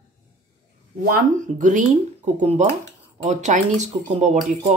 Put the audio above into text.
1 green cucumber or Chinese cucumber, what you call.